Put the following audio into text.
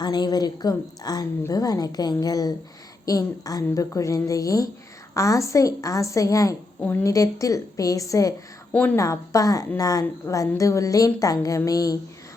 அனைவருக்கும் அன்பு வணக்கங்கள். என் அன்பு குழந்தையே, ஆசை ஆசையாய் உன்னிடத்தில் பேச உன் அப்பா நான் வந்து உள்ளேன் தங்கமே.